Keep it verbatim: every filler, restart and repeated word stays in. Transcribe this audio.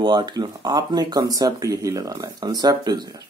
आठ किलो। आपने कंसेप्ट यही लगाना है, concept is here.